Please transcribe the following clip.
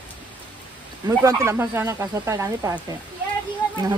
Muy pronto le vamos a hacer una casota grande para que nos